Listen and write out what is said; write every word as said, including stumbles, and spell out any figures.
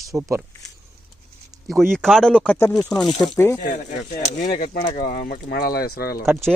Super. ఇగో ఈ కాడలు కత్తెర తీసుకున్నాను చెప్పి. ನೀನೇ ಕಟ್ ಮಾಡಕ, ಮಕ್ಳು ಮಾಡಲ್ಲ, ಹೆಸರಾಗಲ್ಲ. కట్.